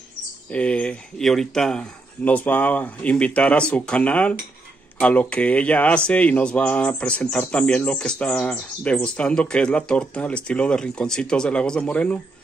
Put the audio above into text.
Y ahorita nos va a invitar a su canal, a lo que ella hace, y nos va a presentar también lo que está degustando, que es la torta al estilo de Rinconcitos de Lagos de Moreno.